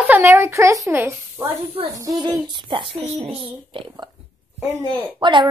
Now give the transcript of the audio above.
Also, Merry Christmas. Why'd you put DD It's past Christmas Day, but in it? Whatever.